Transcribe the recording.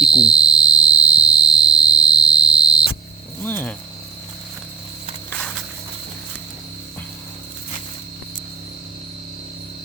Tikung. Nah.